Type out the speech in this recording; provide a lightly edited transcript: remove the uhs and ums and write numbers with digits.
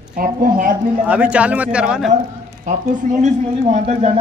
आपको हाथ नहीं लगाना। अभी चालू मत करवाना। आपको स्लोली स्लोली वहां तक जाना।